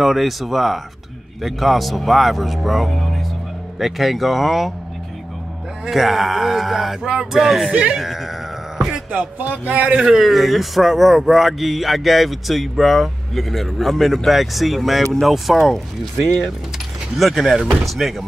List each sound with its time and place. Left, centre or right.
0.0 s a man's voice: centre
5.9 s a man's voice: centre
7.7 s speech: right
8.0 s a sound: centre
9.7 s speech: right
9.9 s a man's voice: centre
17.2 s a man's voice: centre